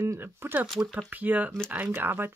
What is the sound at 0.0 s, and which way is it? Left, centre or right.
Speech, right.